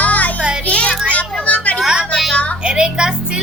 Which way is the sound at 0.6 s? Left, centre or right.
Left.